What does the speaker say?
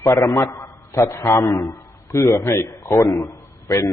ปรมัตถธรรมเพื่อให้คนเป็น